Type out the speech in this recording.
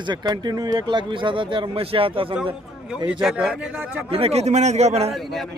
Continue 1,20,000 त्या म्हशी आता समजा याच्या. हिनं किती महिन्यात का पण?